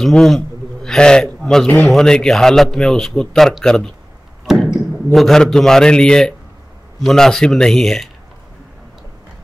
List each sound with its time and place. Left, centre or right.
0.0 s a man's voice: centre